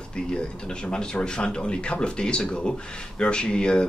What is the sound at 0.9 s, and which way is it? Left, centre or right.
Speech, centre.